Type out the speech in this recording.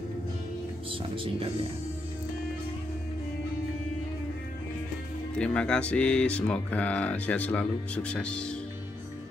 Pesan singkatnya. Terima kasih, semoga sehat selalu, sukses.